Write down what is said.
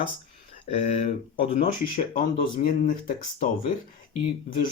Odnosi się on do zmiennych tekstowych i wyrzuca.